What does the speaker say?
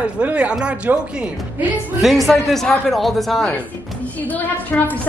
Literally, I'm not joking. Things like this happen all the time. You literally have to turn off your